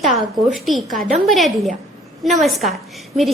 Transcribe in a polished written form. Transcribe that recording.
गोष्टी, कादंबऱ्या दिल्या. नमस्कार, मी.